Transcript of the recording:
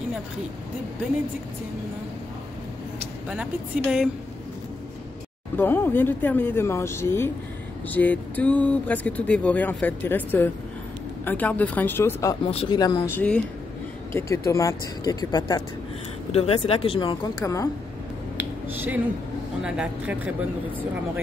Il a pris des bénédictines. Bon appétit, babe. Bon, on vient de terminer de manger. J'ai tout, presque tout dévoré en fait. Il reste un quart de French toast. Ah, mon chéri l'a mangé. Quelques tomates, quelques patates. Pour de vrai, c'est là que je me rends compte comment chez nous, on a de la très très bonne nourriture à Montréal.